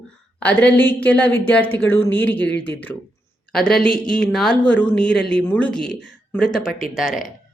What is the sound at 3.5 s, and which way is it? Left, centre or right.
Speech, centre.